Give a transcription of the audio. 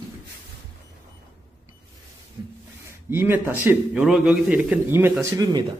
2m 10. 여기서 이렇게 2m 10입니다.